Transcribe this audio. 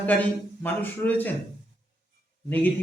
মানুষ রয়েছেন, নেগেটিভ।